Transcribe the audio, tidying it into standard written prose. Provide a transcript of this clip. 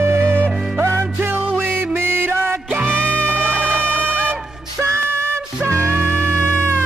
Until we meet again. Some.